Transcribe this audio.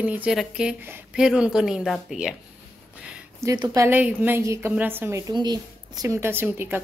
नीचे रख के फिर उनको नींद आती है जी। तो पहले मैं ये कमरा समेटूंगी, सिमटा सिमटी का।